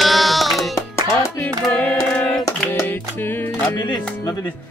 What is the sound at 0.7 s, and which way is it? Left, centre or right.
Music, left.